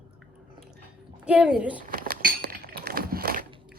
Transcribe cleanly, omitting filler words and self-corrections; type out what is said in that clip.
Diyebiliriz.